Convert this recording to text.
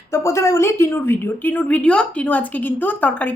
তো প্রথমে বলি টিনুর ভিডিও। টিনু আজকে কিন্তু তরকারি।